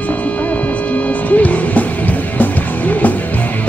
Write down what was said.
65 plus GST.